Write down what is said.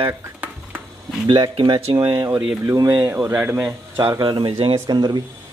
Black की matching में, और ये ब्लू में और रेड में, 4 कलर मिल जाएंगे इसके अंदर भी।